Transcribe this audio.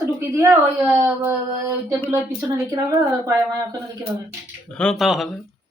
ঢুকিয়ে দিয়ে ওই টেবিল ওই পিছনে রেখে দেবে, পায়ে মায়ে ওখানে রেখে দেবে। হ্যাঁ, তাও হবে।